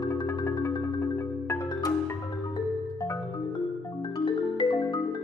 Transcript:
(no speech)